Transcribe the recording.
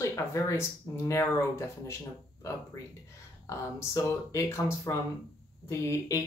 A very narrow definition of a breed. So it comes from the